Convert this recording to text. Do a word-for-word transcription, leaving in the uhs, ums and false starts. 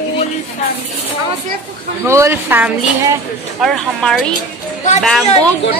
Whole family है और हमारी बैम्बू।